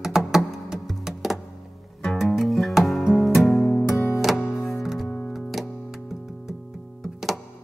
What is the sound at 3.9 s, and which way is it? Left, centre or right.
Music, left.